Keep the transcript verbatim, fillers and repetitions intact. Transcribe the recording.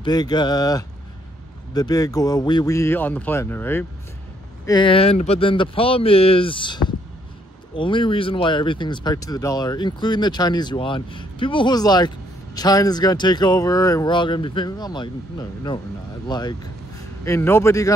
Big, uh, the big uh, wee wee on the planet, right? And, but then the problem is, the only reason why everything is pegged to the dollar, including the Chinese yuan, people who's like, China's gonna take over and we're all gonna be famous. I'm like, no, no, we're not. Like, ain't nobody gonna